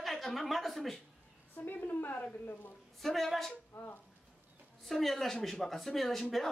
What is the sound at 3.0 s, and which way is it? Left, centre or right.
Speech, centre.